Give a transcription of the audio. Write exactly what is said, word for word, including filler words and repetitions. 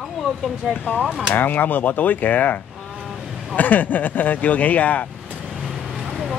Áo mưa trong xe có mà. À, không, áo mưa bỏ túi kìa. À, chưa nghĩ ra.